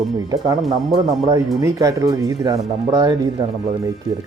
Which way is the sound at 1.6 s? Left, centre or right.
Centre.